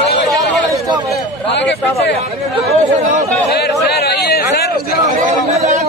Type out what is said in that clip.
Sir sir आइए sir.